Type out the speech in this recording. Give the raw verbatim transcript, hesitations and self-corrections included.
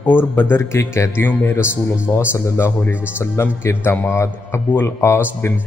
और बदर के कैदियों में रसूलुल्लाह सल्लल्लाहु अलैहि वसल्लम के दामाद अबू अल-आस बिन।